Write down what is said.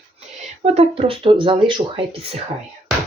Отак просто залишу, хай підсихає.